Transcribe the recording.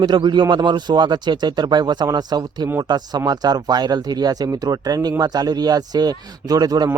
મિત્રો, વિડીયોમાં તમારું સ્વાગત છે. ચૈતરભાઈ વસાવાના સૌથી મોટા સમાચાર વાયરલ થઈ રહ્યા છે મિત્રો, ટ્રેન્ડિંગમાં ચાલી રહ્યા છે. જોડે જોડે.